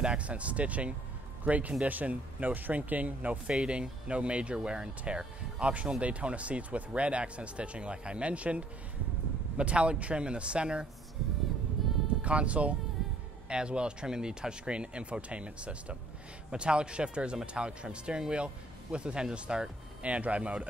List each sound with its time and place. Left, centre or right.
0.0 s speech: right
12.2 s speech: right